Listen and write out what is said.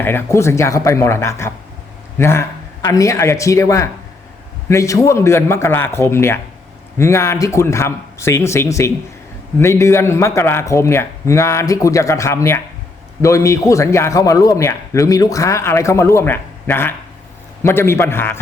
นนะคู่สัญญาเขาไปมรณะครับ นะฮะอันนี้อาจจะชี้ได้ว่า ในช่วงเดือนมกราคมเนี่ย งานที่คุณทำสิงห์ ในเดือนมกราคมเนี่ยงานที่คุณจะกระทำเนี่ย โดยมีคู่สัญญาเข้ามาร่วมเนี่ยหรือมีลูกค้าอะไรเข้ามาร่วมเนี่ยนะฮะ มันจะมีปัญหา